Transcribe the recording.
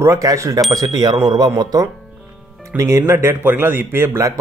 ரூபா கேஷியல் டெபாசிட், 200 ரூபா மொத்தம். நீங்கள் என்ன டேட் போகிறீங்களோ அது இப்போயே பிளாக்.